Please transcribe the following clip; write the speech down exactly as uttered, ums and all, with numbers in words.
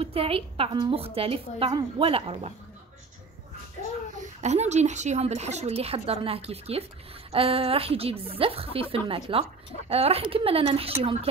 تاعي طعم مختلف، طعم ولا أروع. هنا نجي نحشيهم بالحشو اللي حضرناه كيف كيف. آه راح يجي بزاف خفيف في الماكلة. آه راح نكمل أنا نحشيهم.